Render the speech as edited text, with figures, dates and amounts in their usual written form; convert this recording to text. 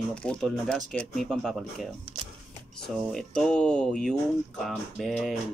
Maputol na gasket, may pampapalit kayo. So, ito yung Campbell.